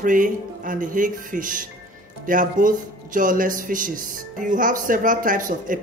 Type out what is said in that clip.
Lamprey and the hagfish, they are both jawless fishes. You have several types of